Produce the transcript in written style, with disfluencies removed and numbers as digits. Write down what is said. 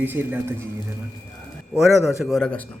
പ്രതീക്ഷയില്ലാത്ത ജീവിതങ്ങൾ. ഓരോ ദോശക്കും ഓരോ കഷ്ണം.